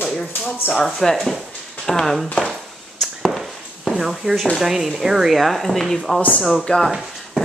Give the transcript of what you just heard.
What your thoughts are, but you know, here's your dining area, and then you've also got